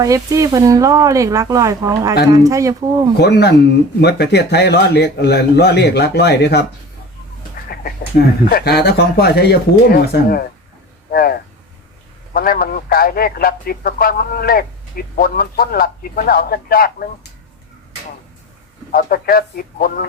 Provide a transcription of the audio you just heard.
FC เพิ่นล่อเลขหลักร้อยของอาจารย์ชัยภูมิ คนนั่นหมดประเทศไทยล้อเลขหลักร้อยเด้อครับ ขาตะของพ่อชัยภูมิว่าซั่น เออ เออ มันให้มันกลายเลขหลักสิบแต่ก่อนมันเลขติดบนมันพ้นหลักสิบมันเอาจากยากนึง เอาแต่แค่ติดบน